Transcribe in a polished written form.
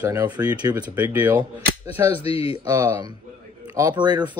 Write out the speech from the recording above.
I know for YouTube it's a big deal. This has the operator.